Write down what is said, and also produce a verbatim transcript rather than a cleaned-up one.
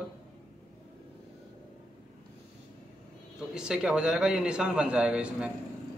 तो इससे क्या हो जाएगा, ये निशान बन जाएगा इसमें।